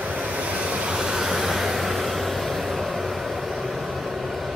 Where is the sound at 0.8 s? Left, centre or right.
Right.